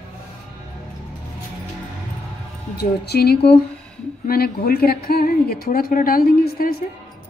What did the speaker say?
जो चीनी को मैंने घोल के रखा है ये थोड़ा थोड़ा डाल देंगे इस तरह से।